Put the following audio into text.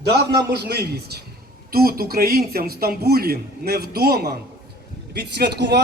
Дав нам можливість тут, українцям в Стамбулі, не вдома, відсвяткувати.